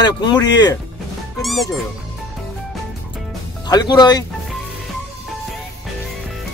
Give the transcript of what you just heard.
국물이 끝내줘요. 달구라이.